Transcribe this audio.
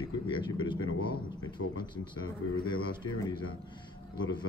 Quickly actually, but it's been a while. It's been 12 months since we were there last year, and he's a lot of